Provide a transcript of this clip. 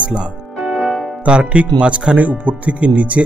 তার ঠিক মাঝখানে উপর থেকে নিচে।